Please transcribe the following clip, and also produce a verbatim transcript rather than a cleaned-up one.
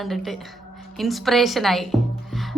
കണ്ടിട്ട് ഇൻസ്പിറേഷനായി.